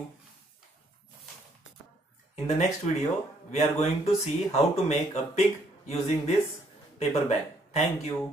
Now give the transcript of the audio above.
In the next video, we are going to see how to make a pig using this paper bag. Thank you.